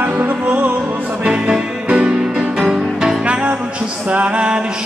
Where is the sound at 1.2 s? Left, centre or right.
Centre.